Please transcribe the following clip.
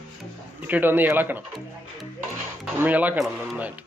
ഇട്ടിട്ട് ഒന്ന് ഇളക്കണം, നമ്മൾ ഇളക്കണം നന്നായിട്ട്.